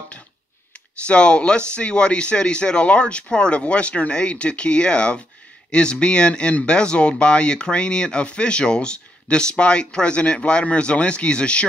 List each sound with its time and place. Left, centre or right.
1.0 s speech: left